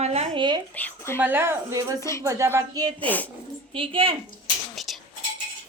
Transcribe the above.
तुम्हाला व्यवस्थित वजाबाकी येते, ठीक आहे.